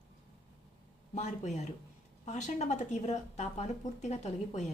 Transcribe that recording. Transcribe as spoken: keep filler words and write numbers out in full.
మారిపోయారు. పాషండ మత తీవ్ర తాపాలు పూర్తిగా తొలగిపోయాయి.